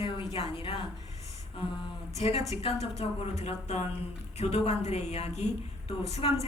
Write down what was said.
이게 아니라 제가 직간접적으로 들었던 교도관들의 이야기, 또 수감생.